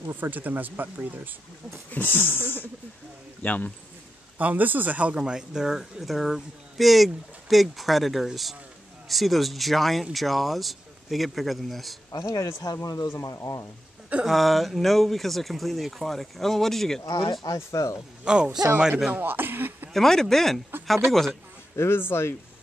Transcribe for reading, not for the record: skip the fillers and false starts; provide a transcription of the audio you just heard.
Refer to them as butt breathers. Yum. This is a hellgrammite. They're big, big predators. You see those giant jaws? They get bigger than this. I think I just had one of those on my arm. No, because they're completely aquatic. Oh, what did you get? I fell. Oh, so it might have been. It might have been. How big was it? It was like